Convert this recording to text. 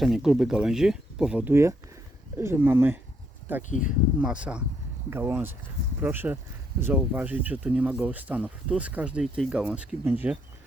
Grubych gałęzi powoduje, że mamy takich masa gałązek. Proszę zauważyć, że tu nie ma gołostanów. Tu z każdej tej gałązki będzie